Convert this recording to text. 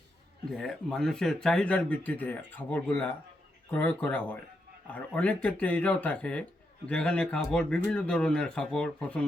যে মানুষের চাহিদার ভিত্তিতে কাপড়গুলা ক্রয় করা হয়। আর অনেক ক্ষেত্রে এটাও থাকে যেখানে কাপড়, বিভিন্ন ধরনের কাপড় পছন্দ।